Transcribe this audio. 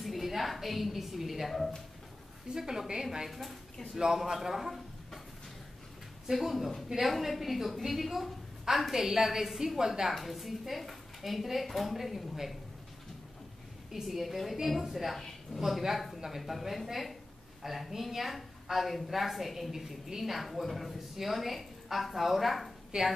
Visibilidad e invisibilidad. ¿Eso qué es lo que es, maestra? Lo vamos a trabajar. Segundo, crear un espíritu crítico ante la desigualdad que existe entre hombres y mujeres. Y siguiente objetivo será motivar fundamentalmente a las niñas a adentrarse en disciplinas o en profesiones hasta ahora que han